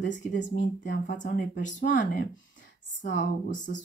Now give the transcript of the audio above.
Deschideți mintea în fața unei persoane sau să